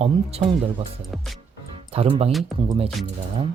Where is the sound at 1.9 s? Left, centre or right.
Right.